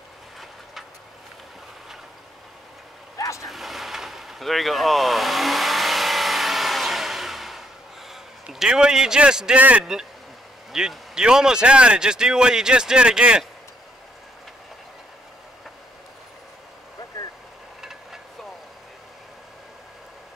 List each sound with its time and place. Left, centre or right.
3.2 s vehicle: left
3.4 s vehicle: centre
8.1 s a man's voice: centre
10.7 s speech: centre
17.8 s vehicle: centre